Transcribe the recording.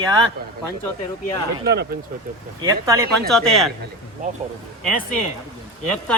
75 રૂપિયા. કેટલાના 75? 41 75. 80 41.